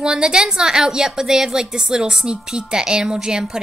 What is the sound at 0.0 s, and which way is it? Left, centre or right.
A woman's voice, centre.